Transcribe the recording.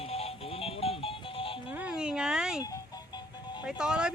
เดินวน นี่ไง ไปต่อเลย